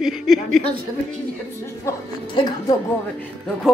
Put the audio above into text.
Damian, żeby ci nie przyszło tego do głowy. Do głowy.